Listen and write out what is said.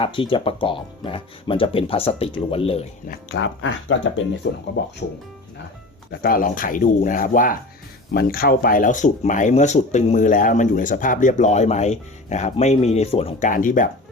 ที่จะประกอบนะมันจะเป็นพลาสติกล้วนเลยนะครับอ่ะก็จะเป็นในส่วนของกระบอกชงนะแล้วก็ลองไขดูนะครับว่ามันเข้าไปแล้วสุดไหมเมื่อสุดตึงมือแล้วมันอยู่ในสภาพเรียบร้อยไหมนะครับไม่มีในส่วนของการที่แบบ